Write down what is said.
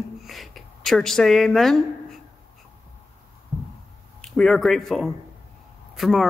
Church, say amen. We are grateful from our